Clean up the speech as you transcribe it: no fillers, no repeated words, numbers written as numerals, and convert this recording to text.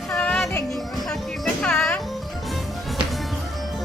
ค่ะเด็กหญิงมณฑาทิพย์นะคะ